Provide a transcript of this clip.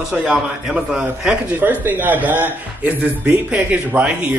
I'll show y'all my Amazon packages. First thing I got is this big package right here.